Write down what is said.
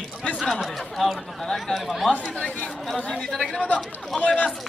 フェスなのでタオルとか何かあれば回していただき、楽しんでいただければと思います。